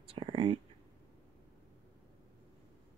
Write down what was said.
It's alright.